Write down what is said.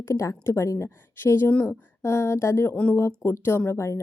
ডাকতে পারি না, সেই জন্য তাদের অনুভব করতেও আমরা পারি না।